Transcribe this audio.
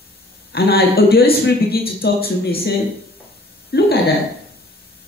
And the Holy Spirit began to talk to me. He said, look at that.